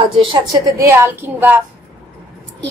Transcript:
যে স্যাঁতস্যাঁতে দেয়াল কিংবা।